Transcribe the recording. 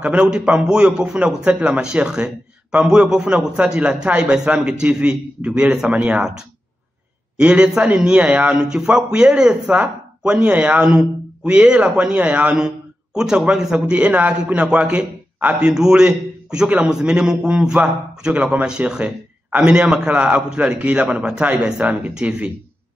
Kapena kuti pambuyo pofuna kutsatira mashekhe, pambuyo pofuna kutsatira Taiba Islamic TV, ndi kuyeretsa maniya athu. Yeretsani niya yanu, chifukwa kuyeretsa kwa niya yanu, kuyera kwa niya yanu kutha kupangisa kuti ena ake kwina kwake apindule kuchokera mu zimene mukumva kuchokera kwa mashekhe amene amakhala akutilalikira pano pa Taiba Islamic TV.